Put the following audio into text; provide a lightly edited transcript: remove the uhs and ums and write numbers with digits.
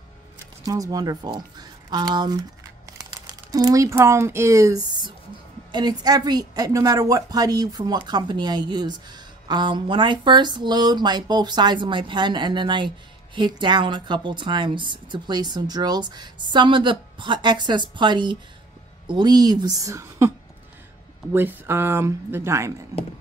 Smells wonderful. Only problem is, and it's every, no matter what putty from what company I use, when I first load my both sides of my pen and then I hit down a couple times to place some drills, some of the excess putty leaves with the diamond.